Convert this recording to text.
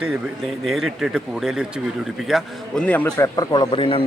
നേരിട്ടിട്ട് കൂടുതൽ വെച്ച് വേര് പിടിപ്പിക്കുക. ഒന്ന് നമ്മൾ പെപ്പർ കൊളബറിനം.